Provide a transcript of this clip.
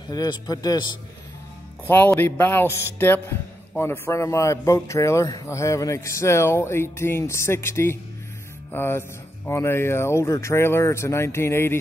I just put this quality bow step on the front of my boat trailer. I have an Excel 1860 on a older trailer. It's a 1980.